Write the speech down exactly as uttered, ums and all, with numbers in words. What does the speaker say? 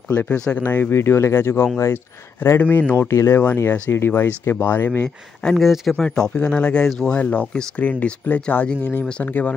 आपके लिए फिर से एक नई वीडियो लेकर आ चुका हूँ guys Redmi Note eleven S E device के बारे में। एंड गाइस के अपना टॉपिक आने लगा गाइस वो है lock screen display charging animation के बारे में।